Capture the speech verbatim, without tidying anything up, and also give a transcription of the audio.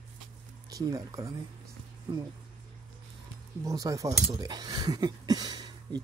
気になるからね。もう、盆栽ファーストで。